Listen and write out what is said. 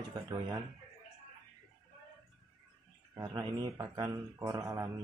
Juga doyan karena ini pakan koral alami.